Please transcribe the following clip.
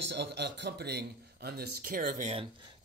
Accompanying on this caravan.